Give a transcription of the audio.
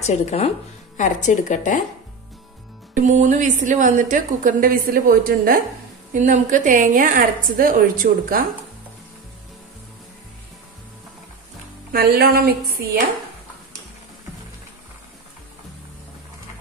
അരച്ചെടുക്കണം. അരച്ചെടുക്കട്ടെ. 3 വിസിൽ വന്നിട്ട് കുക്കറിന്റെ വിസിൽ പോയിട്ടുണ്ട്. ഇനി നമുക്ക് തേങ്ങ അരച്ചത് ഒഴിച്ചു കൊടുക്കാം. നല്ലോണം മിക്സ് ചെയ്യാം.